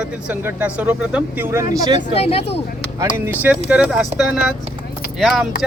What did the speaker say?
संघटना सर्वप्रथम तीव्र निषेध करतो आणि निषेध करत असतानाच या आमच्या.